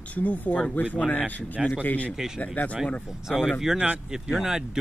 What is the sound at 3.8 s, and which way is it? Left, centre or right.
Speech, right.